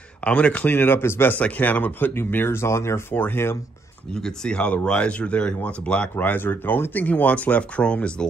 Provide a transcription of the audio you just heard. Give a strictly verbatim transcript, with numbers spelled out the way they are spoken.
I'm gonna clean it up as best I can. I'm gonna put new mirrors on there for him. You can see how the riser there, he wants a black riser. The only thing he wants left chrome is the